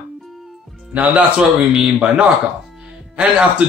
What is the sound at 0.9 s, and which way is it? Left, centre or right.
Music, right.